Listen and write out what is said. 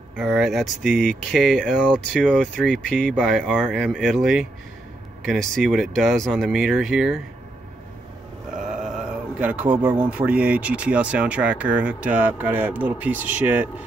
All right, that's the KL203P by RM Italy. Gonna see what it does on the meter here. We got a Cobra 148 GTL soundtracker hooked up. Got a little piece of shit.